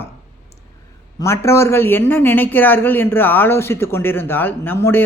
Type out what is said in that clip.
மற்றவர்கள் என்ன நினைக்கிறார்கள் என்று ஆலோசித்து கொண்டிருந்தால் நம்முடைய